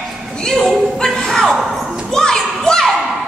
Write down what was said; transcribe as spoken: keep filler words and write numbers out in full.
You? But how? Why and when?